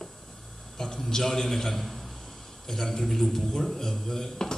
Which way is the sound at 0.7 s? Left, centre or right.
Centre.